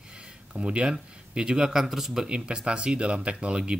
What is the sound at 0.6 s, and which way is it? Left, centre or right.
Speech, centre.